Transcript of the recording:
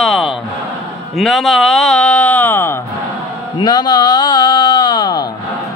नमः नमः।